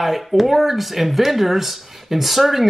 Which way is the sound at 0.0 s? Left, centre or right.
Centre.